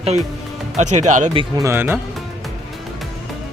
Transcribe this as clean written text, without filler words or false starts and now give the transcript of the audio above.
আচ্ছা, এটা আরবিক মনে হয় না?